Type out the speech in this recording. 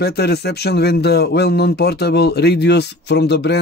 Better reception than the well-known portable radios from the brand.